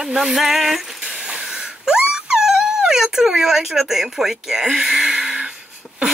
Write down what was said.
Spännande! Jag tror ju verkligen att det är en pojke.